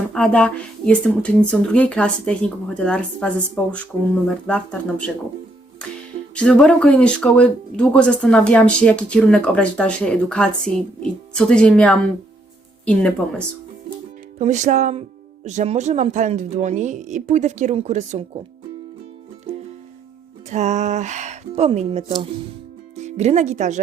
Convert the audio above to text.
Ada i jestem uczennicą drugiej klasy technikum hotelarstwa Zespołu Szkół nr 2 w Tarnobrzegu. Przed wyborem kolejnej szkoły długo zastanawiałam się, jaki kierunek obrać w dalszej edukacji i co tydzień miałam inny pomysł. Pomyślałam, że może mam talent w dłoni i pójdę w kierunku rysunku. Ta, pomińmy to. Gry na gitarze.